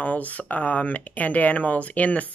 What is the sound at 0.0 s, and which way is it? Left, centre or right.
Speech, left.